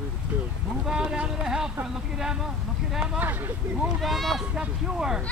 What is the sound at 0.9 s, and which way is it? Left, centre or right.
Speech, centre.